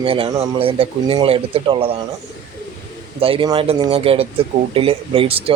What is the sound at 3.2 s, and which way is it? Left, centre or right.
Speech, right.